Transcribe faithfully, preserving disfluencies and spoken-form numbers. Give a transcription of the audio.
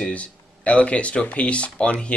Allocates to a piece on here.